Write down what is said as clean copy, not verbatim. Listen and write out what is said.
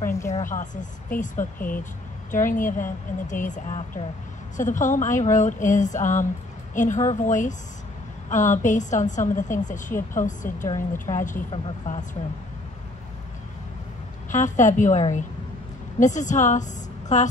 Friend Derrah Haas's Facebook page during the event and the days after. So the poem I wrote is in her voice, based on some of the things that she had posted during the tragedy from her classroom. Half February. Mrs. Haas, class